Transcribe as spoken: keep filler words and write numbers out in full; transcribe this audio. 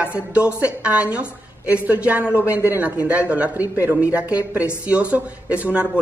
Hace doce años. Esto ya no lo venden en la tienda del Dollar Tree, pero mira qué precioso. Es un árbol.